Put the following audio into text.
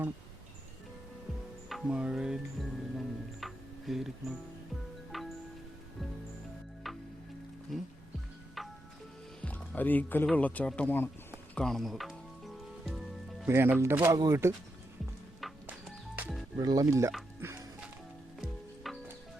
മഴയിൽ ഇരിക്കുന്നത്. അരീക്കൽ വെള്ളച്ചാട്ടമാണ് കാണുന്നത്. വേനലിന്റെ ഭാഗമായിട്ട് വെള്ളമില്ല.